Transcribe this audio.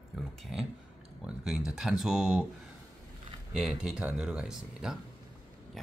이렇게 그 이제 탄소의 데이터가 늘어가 있습니다.